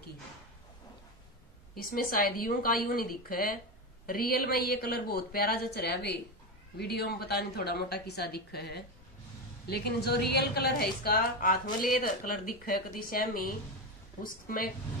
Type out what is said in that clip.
की है। इसमें शायद यूं का यूं नहीं दिखे है, रियल में ये कलर बहुत प्यारा जच रहा है बे। वीडियो में पता नहीं थोड़ा मोटा किसा दिखे है, लेकिन जो रियल कलर है इसका हाथ में ले कलर दिखे है कति सेम ही, उसमें।